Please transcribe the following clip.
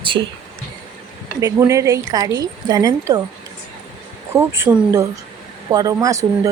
বেগুনের এই কারি জানেন তো, খুব সুন্দর, পরমা সুন্দর।